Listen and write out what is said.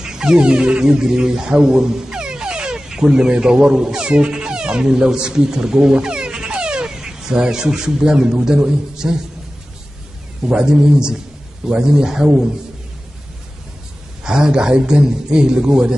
جه يجري ويحوم، كل ما يدوروا الصوت عاملين loud speaker جوه، فشوف شوف بيعمل بودانه إيه، شايف؟ وبعدين ينزل وبعدين يحوم، حاجة هيتجنن، إيه اللي جوه ده؟